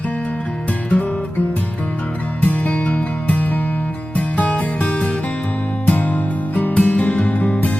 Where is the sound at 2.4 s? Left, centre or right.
Left.